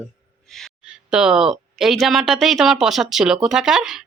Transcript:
তো এই জামাটাতেই তোমার প্রসাদ ছিল। কোথাকার?